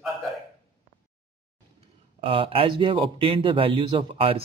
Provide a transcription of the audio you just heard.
are correct. As we have obtained the values of RC